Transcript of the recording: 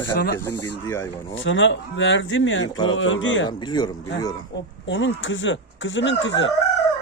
Herkesin bildiği hayvan o. Sana verdim ya, o öldü ya. İmparatorlardan biliyorum, biliyorum. Onun kızı, kızının kızı.